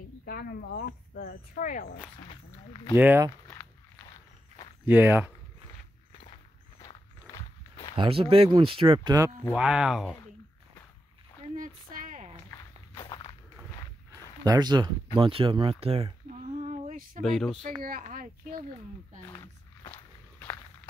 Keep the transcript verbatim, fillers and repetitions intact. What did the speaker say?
Got them off the trail or something, maybe. Yeah. Yeah. There's a big one stripped up. Wow. Isn't that sad? There's a bunch of them right there. Uh, I wish somebody Beetles. could figure out how to kill them things.